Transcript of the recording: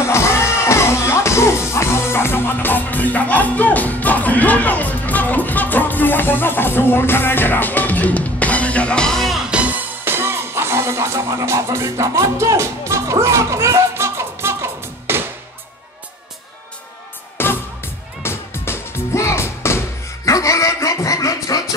And all the ganja man, them have to big them up too. But you know, from you are gonna pass the whole, can I get up? Can I get up? And all the ganja man, them have to big them up too. Run me! Never let no problems get you.